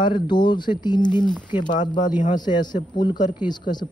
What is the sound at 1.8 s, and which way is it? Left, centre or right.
Speech, centre.